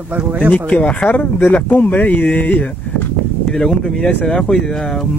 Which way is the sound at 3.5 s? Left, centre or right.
Centre.